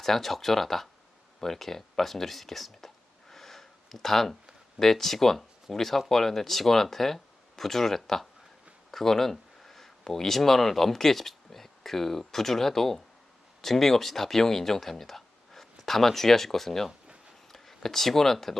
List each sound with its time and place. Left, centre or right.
0.0 s speech: centre
1.4 s a sound: centre
4.8 s speech: centre